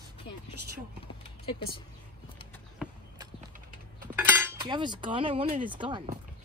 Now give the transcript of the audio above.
Can't. Just chill. Take this. Do you have his gun? I wanted his gun.